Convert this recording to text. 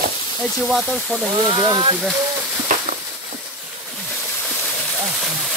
Hiche waterfall hi ve hi ti ve.